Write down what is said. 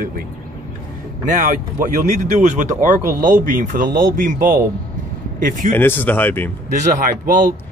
Now, what you'll need to do is with the Oracal low beam, for the low beam bulb, if you... And this is the high beam. This is a high... Well,